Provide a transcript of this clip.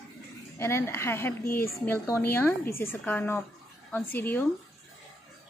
And then I have this Miltonia. This is a kind of Oncidium.